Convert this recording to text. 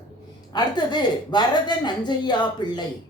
அடுத்தது வரத நஞ்சையா பிள்ளை.